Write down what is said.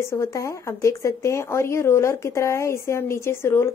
होता है, आप देख सकते हैं। और ये रोलर की तरह है, इसे हम नीचे से रोल।